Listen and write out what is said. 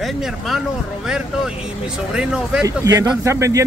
Es mi hermano Roberto y mi sobrino Beto. ¿Y en dónde están vendiendo?